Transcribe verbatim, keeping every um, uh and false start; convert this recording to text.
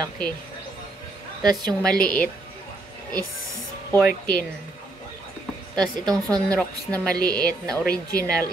Laki. Tapos yung maliit is fourteen. Tapos itong Zonrox na maliit na original.